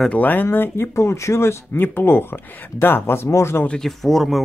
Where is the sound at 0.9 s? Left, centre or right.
Left.